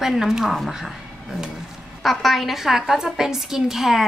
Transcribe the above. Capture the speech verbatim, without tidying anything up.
เป็นน้ำหอมอะค่ะเออต่อไปนะคะก็จะเป็นสกินแคร์